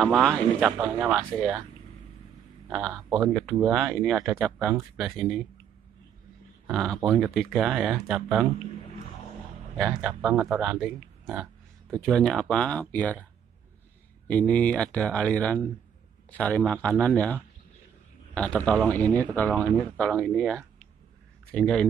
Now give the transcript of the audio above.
Pertama ini cabangnya masih ya. Nah, pohon kedua ini ada cabang sebelah sini. Nah, pohon ketiga ya, cabang ya, cabang atau ranting. Nah, tujuannya apa? Biar ini ada aliran sari makanan ya. Nah, tertolong ini, tertolong ini, tertolong ini ya, sehingga ini.